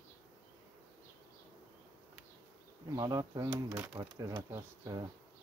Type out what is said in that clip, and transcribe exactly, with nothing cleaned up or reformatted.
Prima dată îndepărtez această